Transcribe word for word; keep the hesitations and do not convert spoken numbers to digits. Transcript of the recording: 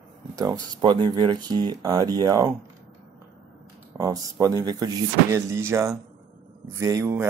Então vocês podem ver aqui a Arial. Ó, vocês podem ver que eu digitei ali, já veio.